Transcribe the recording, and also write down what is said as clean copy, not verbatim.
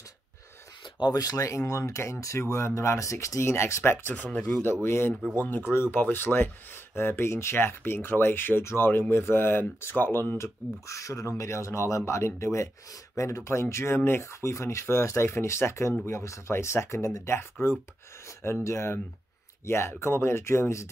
Obviously, England getting to the round of 16, expected from the group that we're in. We won the group, obviously, beating Czech, beating Croatia, drawing with Scotland. Should have done videos and all them, but I didn't do it. We ended up playing Germany. We finished first, they finished second. We obviously played second in the death group. And, yeah, we come up against Germany.